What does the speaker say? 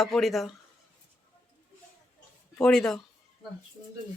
পরিয়ে দাও, পরিয়ে দাও।